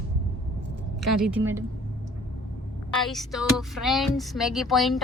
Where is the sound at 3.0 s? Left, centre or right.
Centre.